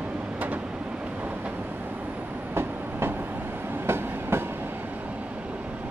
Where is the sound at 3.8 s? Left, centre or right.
Right.